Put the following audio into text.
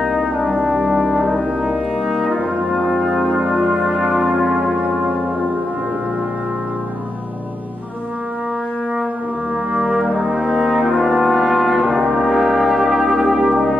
(no speech)